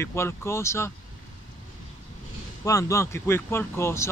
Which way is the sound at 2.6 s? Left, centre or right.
Centre.